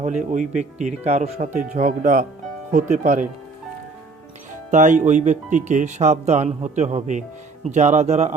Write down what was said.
তাহলে ওই ব্যক্তির কারোর সাথে ঝগড়া হতে পারে, তাই ওই ব্যক্তিকে সাবধান হতে হবে। যারা যারা।